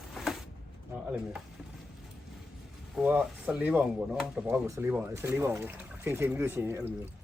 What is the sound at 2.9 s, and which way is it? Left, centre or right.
Speech, centre.